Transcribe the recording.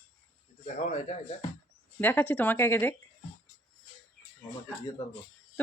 দেখাও না, এটা এটা দেখাচ্ছি তোমাকে, আগে দেখ। আমাকে দিয়ে তারপর।